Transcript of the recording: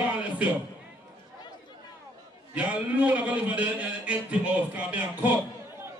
Left you. You alone are going to live in the empty house because me a cut.